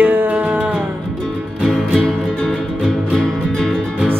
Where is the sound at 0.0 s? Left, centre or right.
Right.